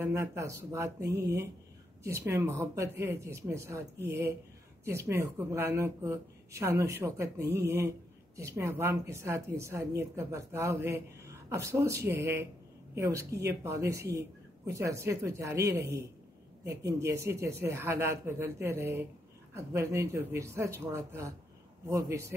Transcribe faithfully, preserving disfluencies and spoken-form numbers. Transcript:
तअस्सुबात नहीं है, जिसमें मोहब्बत है, जिसमें सादगी है, जिसमें हुक्मरानों को शान शौकत नहीं है, जिसमें अवाम के साथ इंसानियत का बर्ताव है। अफसोस ये है कि उसकी ये पॉलिसी कुछ अरसे तो जारी रही, लेकिन जैसे जैसे हालात बदलते रहे, अकबर ने जो विरसा छोड़ा था वो विरसे।